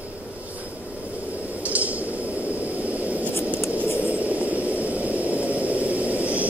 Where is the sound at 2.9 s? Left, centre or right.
Right.